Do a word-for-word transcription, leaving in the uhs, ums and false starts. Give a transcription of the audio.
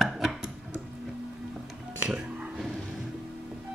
Okay.